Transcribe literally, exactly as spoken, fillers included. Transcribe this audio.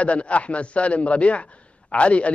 عدن أحمد سالم ربيع علي.